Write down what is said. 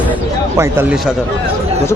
45,000। দর্শক।